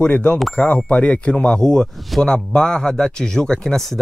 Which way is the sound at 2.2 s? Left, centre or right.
Centre.